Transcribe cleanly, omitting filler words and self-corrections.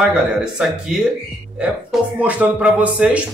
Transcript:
Galera, isso aqui tô mostrando para vocês.